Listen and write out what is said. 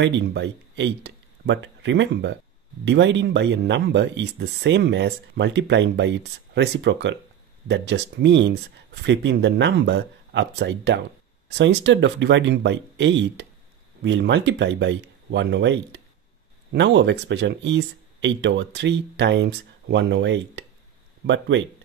Dividing by 8. But remember, dividing by a number is the same as multiplying by its reciprocal. That just means flipping the number upside down. So instead of dividing by 8, we'll multiply by 1 over 8. Now our expression is 8 over 3 times 1 over 8. But wait,